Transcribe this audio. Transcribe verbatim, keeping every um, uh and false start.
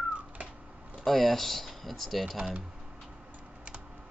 Oh yes, it's daytime.